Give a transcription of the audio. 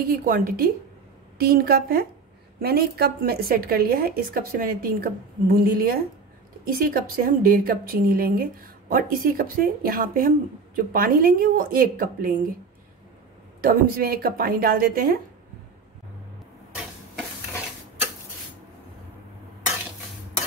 की quantity 3 cup है। मैंने एक कप में सेट कर लिया है। इस कप से मैंने 3 कप बूंदी लिया है। तो इसी कप से हम 1.5 कप चीनी लेंगे और इसी कप से यहाँ पे हम जो पानी लेंगे वो 1 कप लेंगे। तो अब हम इसमें 1 कप पानी डाल देते हैं।